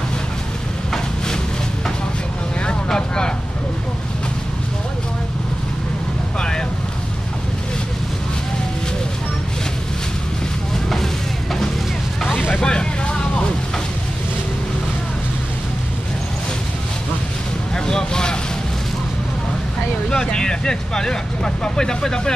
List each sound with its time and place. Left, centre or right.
2.6 s vehicle: left
12.5 s vehicle: left
17.8 s vehicle: centre
20.1 s vehicle: centre